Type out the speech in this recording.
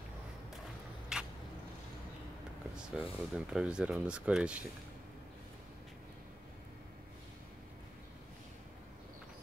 Такой своего рода импровизированный скворечник.